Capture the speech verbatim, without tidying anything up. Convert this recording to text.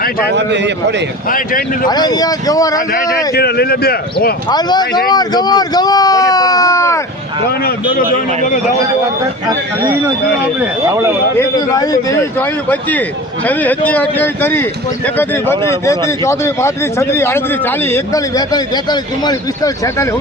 અરે યાર, ગવાર હાલ ભાઈ. લઈ લે બે. હાલ ભાઈ, ગવાર ગવાર ગવાર. દોનો દોનો દોનો દોનો. વીસનો કિલો આપણે. એકવીસ, બાવીસ, ત્રેવીસ, ચોવીસ, પચીસ, છવ્વીસ, સત્યાવીસ, અઠ્યાવીસ, ત્રીસ, એકત્રીસ, બત્રીસ, તેત્રીસ, ચોત્રીસ, પાંત્રીસ, છત્રીસ, આડત્રીસ, ચાલીસ, એકતાલીસ, બેતાલીસ, તેતાલીસ, ચુમ્માલીસ, પિસ્તાલીસ, છેતાલીસ.